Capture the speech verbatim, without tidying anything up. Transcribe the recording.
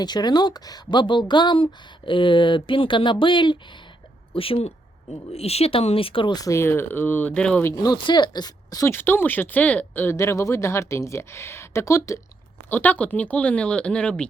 Черенок, Баблгам, Пінк Анабель. В общем, і ще там низькорослі е, деревовидні. Ну, це суть в тому, що це е, деревовидна гортензія. Так от, отак от ніколи не, не робіть.